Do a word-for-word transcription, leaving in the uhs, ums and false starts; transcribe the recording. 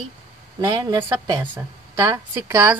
né, nessa peça, tá? Se caso